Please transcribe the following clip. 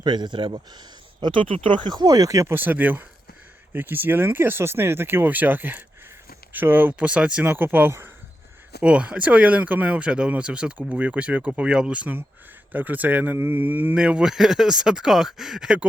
Пити треба. А то тут трохи хвойок я посадив. Якісь ялинки, сосни, такі всякі, що в посадці накопав. О, а цього ялинка в мене взагалі давно, це в садку був, якось викопав яблучному. Так що це я не в садках.